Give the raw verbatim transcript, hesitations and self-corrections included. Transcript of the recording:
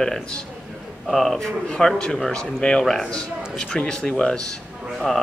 Evidence of heart tumors in male rats, which previously was uh,